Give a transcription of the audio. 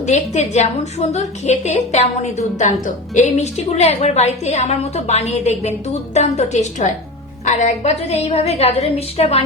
দেখতে যেমন সুন্দর, খেতে তেমনই দুর্দান্ত। এই মিষ্টিগুলো একবার বাড়িতে আমার মতো বানিয়ে দেখবেন, দুর্দান্ত টেস্ট হয়। আর একবার যদি এইভাবে গাজরের মিষ্টিটা বানিয়ে